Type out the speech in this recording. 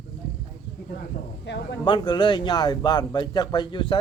มันก็เลยย้ายบ้านไปจักไปอยู่ไส